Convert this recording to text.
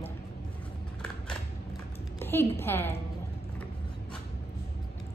Pigpen.